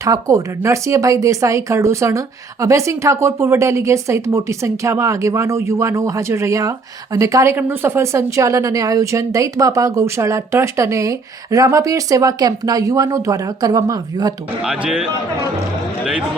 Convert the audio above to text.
ઠાકોર, નરસિંહભાઈ દેસાઈ ખરડોસણ, અભયસિંહ ઠાકોર પૂર્વ ડેલિગેટ સહિત મોટી સંખ્યામાં આગેવાનો, યુવાનો હાજર રહ્યા અને કાર્યક્રમનું સફળ સંચાલન અને આયોજન દૈત બાપા ગૌશાળા ટ્રસ્ટ અને રામાપીર સેવા કેમ્પના યુવાનો દ્વારા કરવામાં આવ્યું હતું. આજે દૈત.